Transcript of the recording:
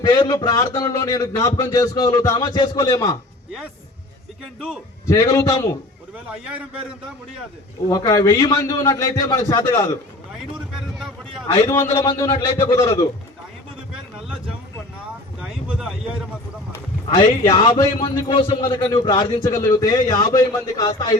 పేర్లు ప్రార్థనలో నేను జ్ఞాపకం చేసుకోగలుగుతామా, చేసుకోలేమా? Yes, we can do. చేయగలుగుతాము. ஒருவேளை 5000 பேர் இருந்தா முடியாது. ఒక 1000 మంది ఉన్నట్లయితే మనకు చేత కాదు. ஒரு 500 பேர் இருந்தா முடியாது. 500 మంది ఉన్నట్లయితే కుదరదు. இந்த 50 பேர் நல்லா ஜெபம் பண்ணா இந்த 50 5000 கூட மாறும். 50 మంది కోసం కనుక నువ్వు ప్రార్థించగలిగితే 50 మంది కాస్త.